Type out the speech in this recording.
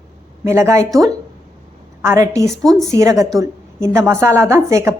மிளகாய்த்தூள், அரை டீஸ்பூன் சீரகத்தூள். இந்த மசாலா தான் சேர்க்க.